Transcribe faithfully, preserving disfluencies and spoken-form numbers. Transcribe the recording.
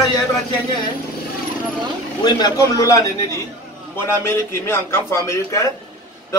Ya ibra tiɲɛ. Oui, mais comme Lola nene di, bon Amérique, mais en camp américain.